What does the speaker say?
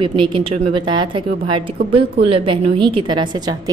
अपने एक इंटरव्यू में बताया था कि वो भारती को बिल्कुल बहनों ही की तरह से चाहते।